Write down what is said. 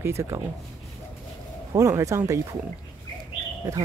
幾隻狗，可能係爭地盤。你睇。